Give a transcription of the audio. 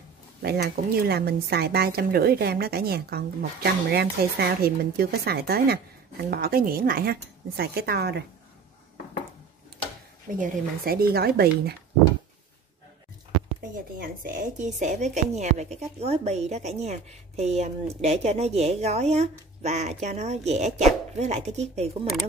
Vậy là cũng như là mình xài 350 gram đó cả nhà, còn 100 gram xay sao thì mình chưa có xài tới nè. Hạnh bỏ cái nhuyễn lại ha, mình xài cái to rồi. Bây giờ thì mình sẽ đi gói bì nè. Bây giờ thì Hạnh sẽ chia sẻ với cả nhà về cái cách gói bì đó cả nhà. Thì để cho nó dễ gói á, và cho nó dễ chặt với lại cái chiếc bì của mình nó.